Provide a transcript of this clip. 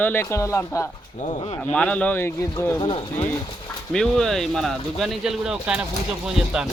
ఎక్కడ వాళ్ళు అంతా మనలో మేము మన దుగ్గా నుంచి కూడా ఒక ఆయన ఫోన్ చేస్తాను.